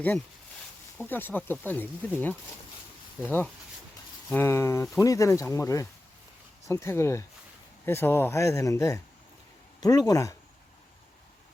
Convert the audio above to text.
포기할 수밖에 없다는 얘기거든요. 그래서 돈이 되는 작물을 선택을 해서 해야 되는데, 블루고나.